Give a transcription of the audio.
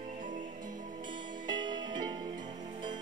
(no speech)